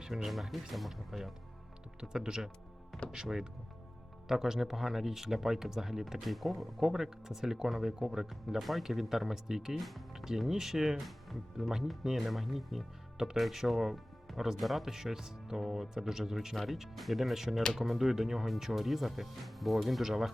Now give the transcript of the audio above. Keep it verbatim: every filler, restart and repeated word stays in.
Він вже нагрівся, можна паяти. Тобто це дуже швидко. Також непогана річ для пайки взагалі такий коврик, це силіконовий коврик для пайки, він термостійкий. Тут є ніші, магнітні, немагнітні. Тобто, якщо розбирати щось, то це дуже зручна річ. Єдине, що не рекомендую до нього нічого різати, бо він дуже легко.